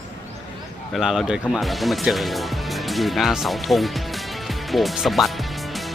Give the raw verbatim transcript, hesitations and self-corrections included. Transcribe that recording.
เวลาเราเดินเข้ามาเราก็มาเจอเลย อยู่หน้าเสาธง โบกสะบัด